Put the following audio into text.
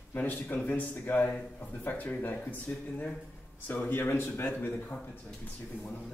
Managed to convince the guy of the factory that I could sleep in there. So he arranged a bed with a carpet so I could sleep in one of them.